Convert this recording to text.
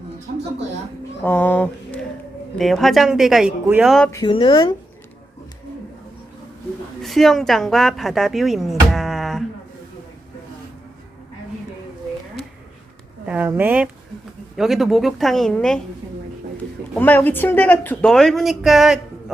삼성 거야. 네, 화장대가 있고요. view는 수영장과 바다 view입니다. 다음에 여기도 목욕탕이 있네. 엄마, 여기 침대가 넓으니까.